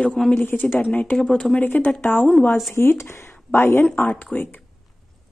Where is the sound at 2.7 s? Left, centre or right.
Left.